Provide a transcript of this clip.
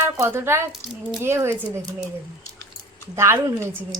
আর কতটা ইয়ে হয়েছে দেখুন, এই দেখুন দারুণ হয়েছে কিন্তু।